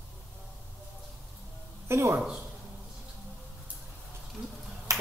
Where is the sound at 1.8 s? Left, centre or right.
Right.